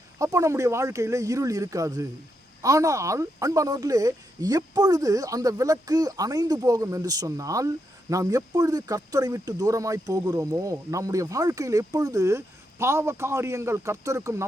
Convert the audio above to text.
அப்போ நம்முடைய வாழ்க்கையில் இருள் இருக்காது. ஆனால் அன்பானவர்களே, எப்பொழுது அந்த விளக்கு அணைந்து போகும் என்று சொன்னால், நாம் எப்பொழுது கர்த்தரை விட்டு தூரமாய் போகிறோமோ, நம்முடைய வாழ்க்கையில் எப்பொழுது பாவ காரியங்கள் கர்த்தருக்கும்